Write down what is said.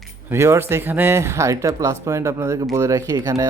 Viewers, এখানে আরেকটা plus point আপনাদেরকে বলে রাখি, এখানে।